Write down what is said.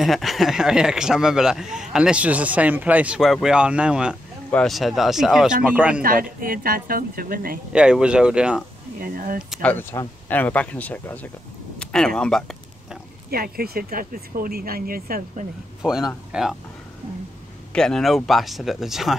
Yeah, because I remember that. And this was the same place where we are now at, where I said that. I said, oh, it's my granddad. Your dad's older, wasn't he? Yeah, he was older, yeah. You know, so. At the time. Anyway, back in a sec, guys. Anyway, I'm back. Yeah, because your dad was 49 years old, wasn't he? 49, yeah. Getting an old bastard at the time.